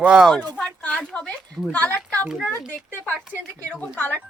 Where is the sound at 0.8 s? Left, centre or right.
Centre.